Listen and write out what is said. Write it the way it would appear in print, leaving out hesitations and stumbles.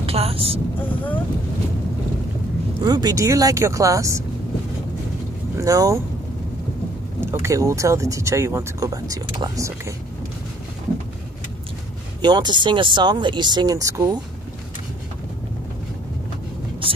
Class? Uh-huh. Ruby, do you like your class? No? Okay, we'll tell the teacher you want to go back to your class, okay? You want to sing a song that you sing in school?